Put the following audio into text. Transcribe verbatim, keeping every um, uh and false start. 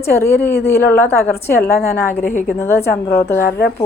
ചെറിയ രീതിയിലുള്ള തകർച്ചയല്ല ഞാൻ ആഗ്രഹിക്കുന്നത്. ചന്ദ്രോത്തുകാരുടെ.